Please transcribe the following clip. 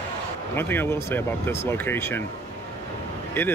One thing I will say about this location, it